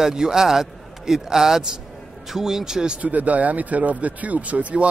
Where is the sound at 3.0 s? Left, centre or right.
Right.